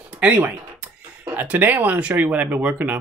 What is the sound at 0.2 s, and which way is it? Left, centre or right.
Speech, centre.